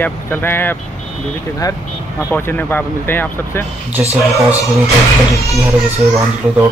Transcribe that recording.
अब चल रहे हैं अब दीदी के घर, वहाँ पहुँचने के बाद मिलते हैं आप सबसे। जैसे प्रकार से तिहार है, जैसे बहन जी लोग दौड़।